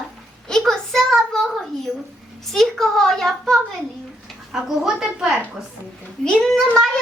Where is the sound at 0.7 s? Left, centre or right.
Centre.